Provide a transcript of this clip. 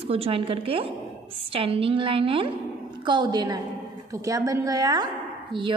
इसको ज्वाइन करके standing line and curve देना है। तो क्या बन गया? य।